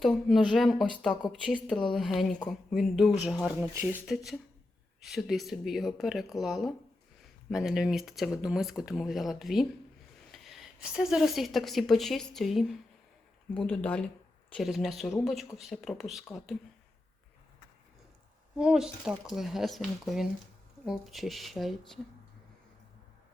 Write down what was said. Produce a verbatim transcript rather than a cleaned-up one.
То ножем ось так обчистила легенько. Він дуже гарно чиститься. Сюди собі його переклала. У мене не вміститься в одну миску, тому взяла дві. Все, зараз їх так всі почистю і буду далі через м'ясорубочку все пропускати. Ось так легесенько він обчищається.